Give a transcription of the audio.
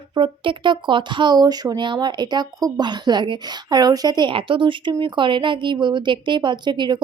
প্রত্যেকটা কথা ও শোনে, আমার এটা খুব ভালো লাগে। আর ওর সাথে এত দুষ্টুমি করে না, কি বলবো, দেখতেই পাচ্ছ কীরকম।